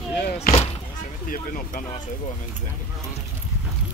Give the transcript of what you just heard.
Yes, I say me tape enough, you know, I say government say.